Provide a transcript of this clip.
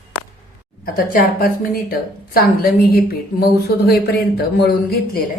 आता 4-5 मिनिटं चांगलं मी हे पीठ मऊसूद होईपर्यंत मळून घेतलेलं आहे.